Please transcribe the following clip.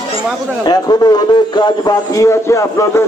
এখনো অনেক কাজ বাকি আছে আপনাদের।